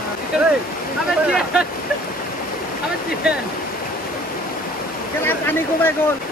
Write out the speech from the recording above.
পানী কোবাই গ'ল।